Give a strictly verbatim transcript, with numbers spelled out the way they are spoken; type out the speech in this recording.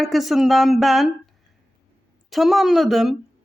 Arkasından ben tamamladım.